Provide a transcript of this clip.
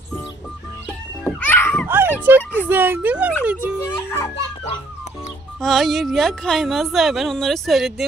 Ay çok güzel değil mi anneciğim? Hayır ya, kaymazlar. Ben onlara söyledim.